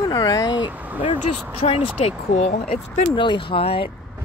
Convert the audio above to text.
All right. We're just trying to stay cool. It's been really hot.